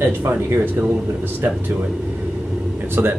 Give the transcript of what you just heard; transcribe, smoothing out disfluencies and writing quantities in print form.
Edgefinder here, it's got a little bit of a step to it, and so that